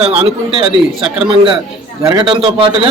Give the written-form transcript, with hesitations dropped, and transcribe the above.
అనుకుంటే అది సక్రమంగా జరగడంతో పాటుగా.